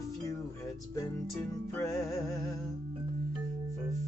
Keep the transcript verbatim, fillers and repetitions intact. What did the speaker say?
Few heads bent in prayer. For